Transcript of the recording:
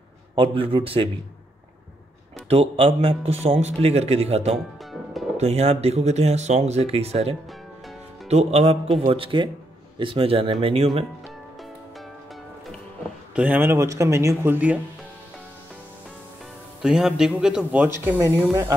और ब्लूटूथ से भी। तो अब मैं आपको सॉन्ग्स प्ले करके दिखाता हूँ। तो यहाँ आप देखोगे तो यहाँ सॉन्ग्स है कई सारे। तो अब आपको वॉच के इसमें जाना है, मेन्यू में। तो यहाँ मैंने वॉच का मेन्यू खोल दिया। तो यहाँ आप देखोगे तो वॉच के मेन्यू में।